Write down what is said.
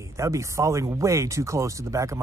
That would be falling way too close to the back of my